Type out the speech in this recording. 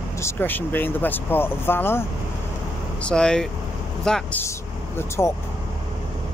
Discretion being the better part of valour. So that's the top.